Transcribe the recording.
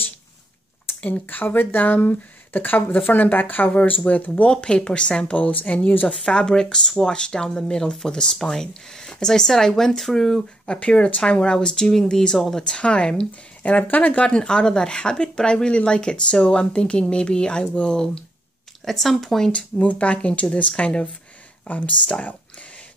And covered them, the front and back covers, with wallpaper samples and used a fabric swatch down the middle for the spine. As I said, I went through a period of time where I was doing these all the time, and I've kind of gotten out of that habit, but I really like it. So I'm thinking maybe I will at some point move back into this kind of style.